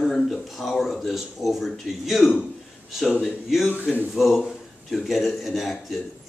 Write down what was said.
Turn the power of this over to you so that you can vote to get it enacted.